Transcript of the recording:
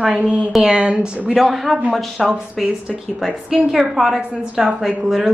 Tiny, and we don't have much shelf space to keep like skincare products and stuff. Like literally